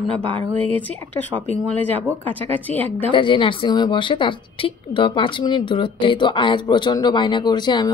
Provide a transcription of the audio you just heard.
আমরা বার হয়ে গেছি, একটা শপিং মলে যাব, কাছাকাছি একদম, যে নার্সিংহোমে বসে তার ঠিক 5 মিনিট দূরত্বে। তো আয়াত প্রচণ্ড বায়না করছে, আমি।